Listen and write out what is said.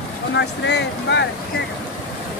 Ou nós três, bora, chega.